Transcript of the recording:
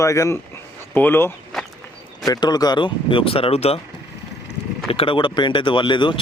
Wagon polo petrol car. ఇది ఒకసారి అడుగుతా. ఎక్కడ కూడా పెయింట్ అయితే వల్లేదు.